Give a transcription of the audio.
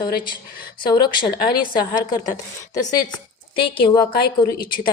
संरक्षण आणि संहार करतात, तसेच ते केव्हा काय करू इच्छितात.